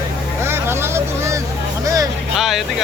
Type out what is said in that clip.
হ্যাঁ, এদিকে।